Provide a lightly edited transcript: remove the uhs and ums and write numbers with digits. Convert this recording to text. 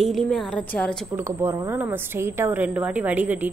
டெய்லியுமே அரைச்சி அரைச்சி கொடுக்க போகிறோம்னா நம்ம ஸ்ட்ரெயிட்டாக ஒரு 2 வாட்டி வடிகட்டிட்டு.